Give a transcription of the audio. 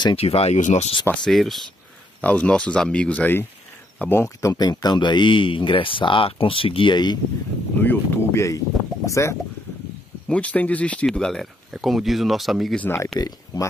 Incentivar aí os nossos parceiros, tá? Os nossos amigos aí, tá bom? Que estão tentando aí ingressar, conseguir aí no YouTube aí, certo? Muitos têm desistido, galera. É como diz o nosso amigo Sniper aí, o